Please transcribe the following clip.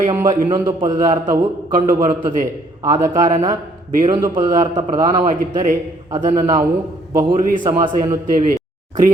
ಎಂಬ ಇನ್ನೊಂದು ಪದದ ಅರ್ಥವು ಕಂಡುಬರುತ್ತದೆ. ಆದ ಕಾರಣ ಬೇರೊಂದು ಪದದ ಅರ್ಥ ಪ್ರಧಾನವಾಗಿದ್ದರೆ ಅದನ್ನು ನಾವು ಬಹುವ್ರೀಹಿ ಸಮಾಸ ಎನ್ನುತ್ತೇವೆ. ಕ್ರಿಯೆ.